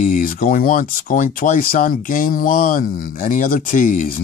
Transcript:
Going once, going twice on game one. Any other T's?